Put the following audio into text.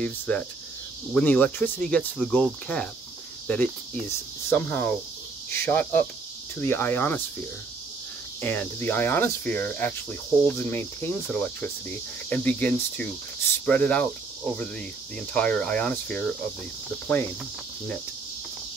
That when the electricity gets to the gold cap, that it is somehow shot up to the ionosphere, and the ionosphere actually holds and maintains that electricity and begins to spread it out over the entire ionosphere of the plane net.